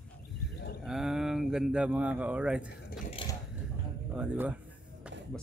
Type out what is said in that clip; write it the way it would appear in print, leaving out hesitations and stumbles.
Ang ganda mga ka-alright. Oh, di ba?